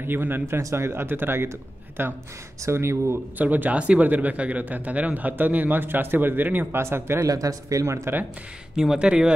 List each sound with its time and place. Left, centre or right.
0.0 s speech: right
0.6 s speech: right
3.3 s speech: right
6.8 s speech: right
7.2 s speech: right
7.8 s speech: right
8.7 s speech: centre